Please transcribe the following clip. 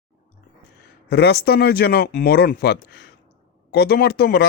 রাস্তা নয় যেন মরণ ফাঁদ। কদমার্তম।